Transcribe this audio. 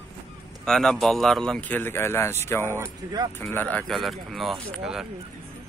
Mana bolalar bilan keldik aylanishga. U kimlar akalar, kimlar akalar.